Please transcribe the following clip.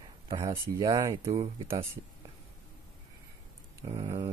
Rahasia itu kita.